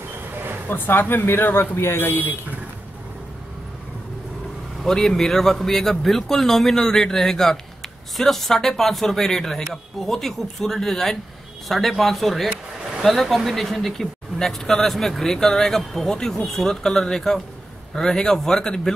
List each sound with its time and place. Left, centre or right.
0.7 s speech: left
4.8 s speech: centre